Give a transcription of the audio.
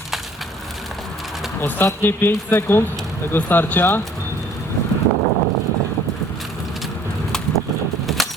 Ostatnie 5 sekund tego starcia.